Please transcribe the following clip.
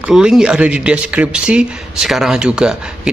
link yang ada di deskripsi sekarang juga.